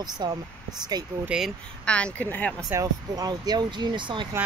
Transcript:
Some skateboarding and couldn't help myself, brought the old unicycle